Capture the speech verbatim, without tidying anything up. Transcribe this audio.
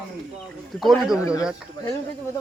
তুই করবি তো পুরো দেখ।